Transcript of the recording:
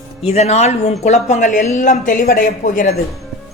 இதனால் உன் குழப்பங்கள் எல்லாம் தெளிவடையப் போகிறது.